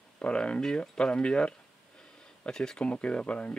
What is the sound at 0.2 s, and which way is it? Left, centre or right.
Speech, left.